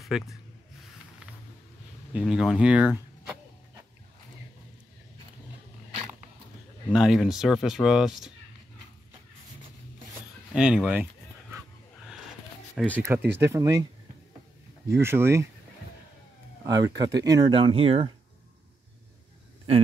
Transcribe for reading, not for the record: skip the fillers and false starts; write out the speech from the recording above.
Perfect. You can go in here. Not even surface rust. Anyway, I usually cut these differently. Usually, I would cut the inner down here. And